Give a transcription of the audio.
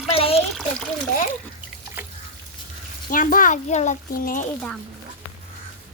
Play ഇട്ടിട്ടുണ്ട്. ഞാൻ ബാക്കിയുള്ളതിനെ ഇടാൻ പോവാ.